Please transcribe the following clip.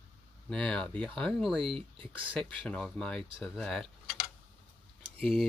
Now, the only exception I've made to that is